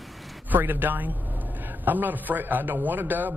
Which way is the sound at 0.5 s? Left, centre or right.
Right.